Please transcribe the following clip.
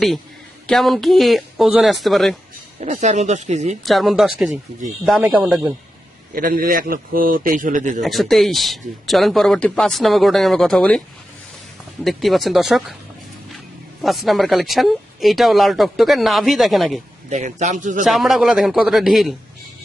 কেমন কি ওজনে আসতে পারে? এটা 4 মণ 10 কেজি। 4 মণ 10 কেজি। জি। দামে কেমন রাখবেন? এটা নিলে 1,23,000 হলে দিয়ে দেবো। 123। চলেন পরবর্তী 5 নম্বর গরুটা নিয়ে আমরা কথা বলি। দেখতেই পাচ্ছেন দর্শক, 5 নম্বর কালেকশন, এটাও লাল টকটকে। নাভি দেখেন আগে, দেখেন চামচুচা, চামড়া গুলা দেখেন কতটা ঢিল।